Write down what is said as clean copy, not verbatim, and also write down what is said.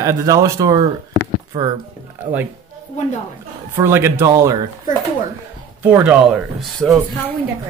At the dollar store for like $1. For like $1. For four. $4. So Halloween decoration.